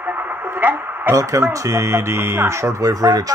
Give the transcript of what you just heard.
Welcome to the shortwave radio.